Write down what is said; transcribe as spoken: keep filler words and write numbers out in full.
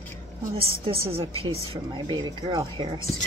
Well, this, this is a piece from my baby girl here.